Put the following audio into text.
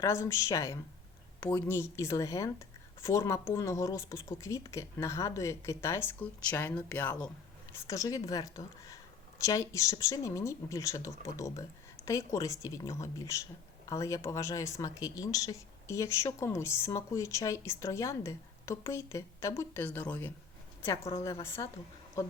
Разом з чаєм. По одній із легенд, форма повного розпуску квітки нагадує китайську чайну піалу. Скажу відверто, чай із шипшини мені більше до вподоби, та й користі від нього більше. Але я поважаю смаки інших, і якщо комусь смакує чай із троянди, то пийте та будьте здорові. Ця королева саду.